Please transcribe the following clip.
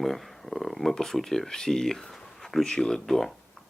Ми, по суті, всі їх включили до.